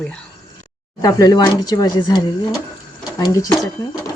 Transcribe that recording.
आता आपल्याला वांग्याची भाजी झालेली आहे, वांग्याची चटणी.